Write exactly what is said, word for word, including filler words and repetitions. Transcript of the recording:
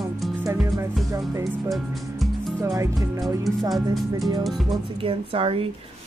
Send me a message on Facebook so I can know you saw this video. So once again, sorry.